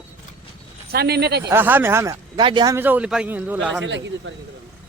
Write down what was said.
સામે મેં કઈ. હા, હામે હામે ગાડી હામે જો, ઓલી પાર્કિંગ ઓલા હામે. કીધું પાર્કિંગ કરવાનું.